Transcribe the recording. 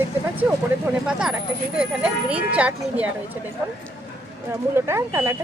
দেখতে পাচ্ছি ওপরে ধনে পাতা, আর একটা কিন্তু এখানে গ্রিন চাটনি দেওয়া রয়েছে। দেখুন মূলোটার কালারটা।